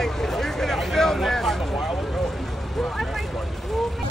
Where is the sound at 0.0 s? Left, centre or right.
Centre.